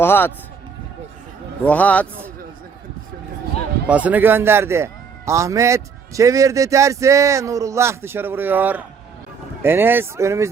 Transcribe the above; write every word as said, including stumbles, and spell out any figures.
Rohat. Rohat pasını gönderdi. Ahmet çevirdi tersi. Nurullah dışarı vuruyor. Enes önümüzde.